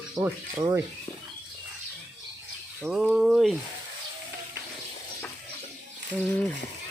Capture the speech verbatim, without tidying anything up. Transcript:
โอ้ยโอ้ย โอ้ย เอ้ย.